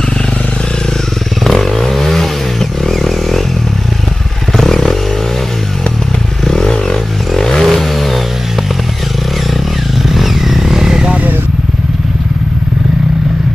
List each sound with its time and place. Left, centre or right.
1.4 s vehicle: centre
4.6 s motorcycle: centre
6.4 s vehicle: centre
10.0 s motorcycle: centre